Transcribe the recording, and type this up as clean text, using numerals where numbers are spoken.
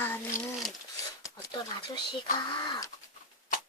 아는 어떤 아저씨가.